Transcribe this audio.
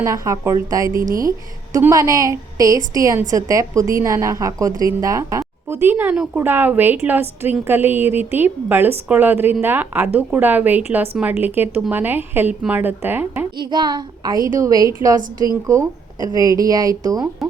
ಹಾಕೊಳ್ತಾ ಇದ್ದೀನಿ. ತುಂಬಾ ಟೇಸ್ಟಿ ಅನಿಸುತ್ತೆ ಪುದೀನಾನ ಹಾಕೋದ್ರಿಂದ. ಪುದೀನಾನು ಕೂಡ ವೆಯ್ಟ್ ಲಾಸ್ ಡ್ರಿಂಕಲ್ಲಿ ಈ ರೀತಿ ಬಳಸ್ಕೊಳ್ಳೋದ್ರಿಂದ ಅದು ಕೂಡ ವೆಯ್ಟ್ ಲಾಸ್ ಮಾಡಲಿಕ್ಕೆ ತುಂಬಾ ಹೆಲ್ಪ್ ಮಾಡುತ್ತೆ. ಈಗ 5 weight loss drink ready ಆಯಿತು.